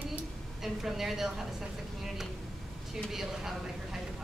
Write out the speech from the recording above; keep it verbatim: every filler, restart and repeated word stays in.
And from there they'll have a sense of community to be able to have a micro hydropower.